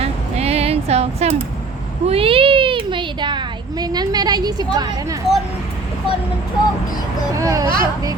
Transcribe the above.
หนึ่งสองสาม หุยไม่ได้ ไม่งั้นแม่ได้20 บาทแล้วนะ คนมันโชคดีเกิน เอ ไป อโชคดี